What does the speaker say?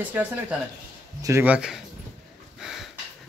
Versene bir tane. Çocuk bak.